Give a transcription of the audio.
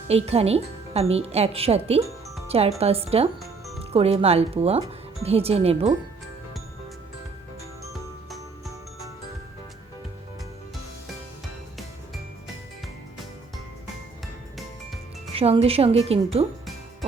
এইখানে আমি একসাথে 4-5টা করে মালপোয়া ভেজে নেব। সঙ্গে সঙ্গে কিন্তু